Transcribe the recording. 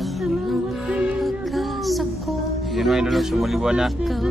Yan mga idol, sumaliwa na.